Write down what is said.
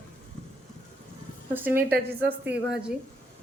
नुसती मिठाचीच असते ही भाजी.